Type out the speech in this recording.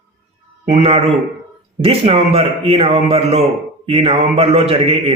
ఉన్నాడు. This November, ఈ నవంబర్లో జరిగే.